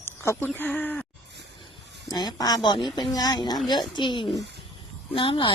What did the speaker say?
ขอบคุณค่ะ ไหนปลาบ่อนี้เป็นไงน้ำเยอะจริง น้ำไหล